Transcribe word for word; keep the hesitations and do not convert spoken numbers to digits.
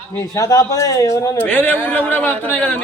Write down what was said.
మీ శాతాపదే ఎవరైనా వేరే ఊర్లో కూడా పడుతున్నాయి కదా.